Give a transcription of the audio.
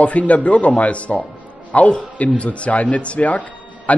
Woraufhin der Bürgermeister auch im sozialen Netzwerk.